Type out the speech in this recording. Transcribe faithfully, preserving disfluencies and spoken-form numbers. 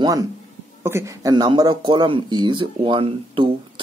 one. Okay, and number of column is one, two,